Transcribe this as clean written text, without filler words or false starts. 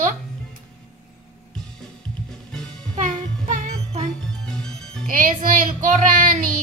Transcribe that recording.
Pa, pa, pa. Que es el corran y.